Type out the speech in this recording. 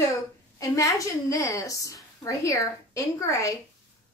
So imagine this right here in gray.